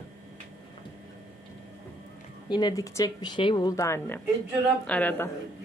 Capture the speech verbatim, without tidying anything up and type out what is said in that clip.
Yine dikecek bir şey buldu annem. E, çorap Arada.